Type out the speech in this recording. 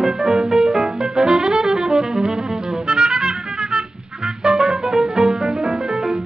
(no speech)